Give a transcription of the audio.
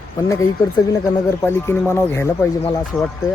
पण नाही का इकडचं बी नाही का नगरपालिकेने मनाव घ्यायला पाहिजे, मला असं वाटतं.